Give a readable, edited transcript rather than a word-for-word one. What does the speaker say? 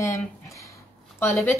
قالب.